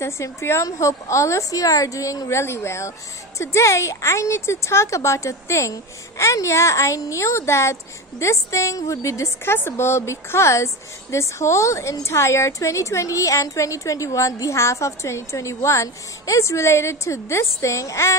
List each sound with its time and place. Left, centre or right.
0.0 s a woman's voice: left